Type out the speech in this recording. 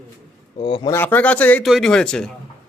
ও, মানে আপনার কাছে এই তৈরি হয়েছে।